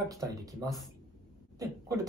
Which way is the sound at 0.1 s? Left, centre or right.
Centre.